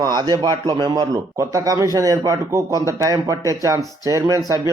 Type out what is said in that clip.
అదే బాటలో మెంబర్లు. కొత్త కమిషన్ ఏర్పాటుకు కొంత టైం పట్టే ఛాన్స్. చైర్మన్ సభ్యుల.